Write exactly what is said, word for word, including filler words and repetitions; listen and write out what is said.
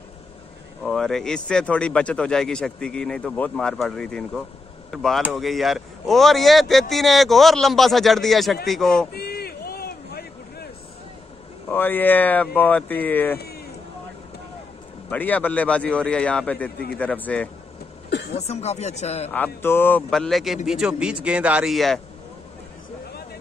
और इससे थोड़ी बचत हो जाएगी शक्ति की, नहीं तो बहुत मार पड़ रही थी इनको। बाल हो गई यार। और ये तेती ने एक और लंबा सा जड़ दिया शक्ति को, और ये बहुत ही बढ़िया बल्लेबाजी हो रही है यहाँ पे तेती की तरफ से। मौसम काफी अच्छा है। अब तो बल्ले के बीचों बीच गेंद आ रही है।